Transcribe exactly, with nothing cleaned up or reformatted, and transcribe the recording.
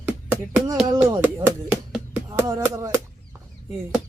കിട്ടുന്ന കള്ള് മതി അവർക്ക്. ആണ് ഓരോരുത്തരുടെ രീതി.